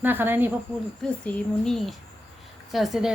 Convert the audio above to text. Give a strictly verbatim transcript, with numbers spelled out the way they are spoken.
ณขณะนี้พระพุทธฤาษีมุนี ก็สิได้